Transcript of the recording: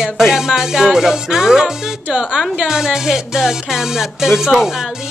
Hey, Grab my goggles, I'm out the door. I'm gonna hit the camera before I leave.